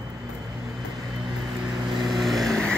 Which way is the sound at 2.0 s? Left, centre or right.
Centre.